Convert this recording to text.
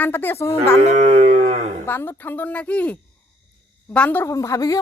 কান পাতি আছো, বান্দর বান্দর ঠান্দর নাকি? বান্দর ভাবিও।